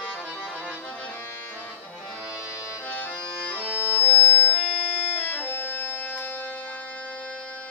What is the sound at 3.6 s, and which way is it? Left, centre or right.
Music, right.